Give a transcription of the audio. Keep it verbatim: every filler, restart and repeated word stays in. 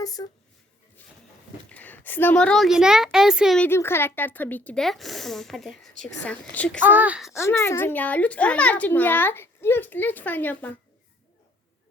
Nasıl? Cinnamoroll yine en sevmediğim karakter tabii ki de. Tamam, hadi çık sen. Çık sen. Ah Ömer'cim ya, lütfen yapma. Ömer'cim ya. Yok, lütfen yapma.